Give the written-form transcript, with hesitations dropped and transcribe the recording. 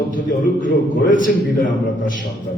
মধ্য দিয়ে অনুগ্রহ করেছেন বিধায় আমরা তার সন্তান।